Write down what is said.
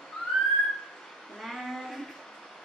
晚安。